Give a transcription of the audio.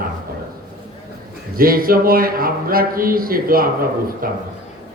করেছে। যে সময় আমরা কি সেটা আমরা বুঝতাম না।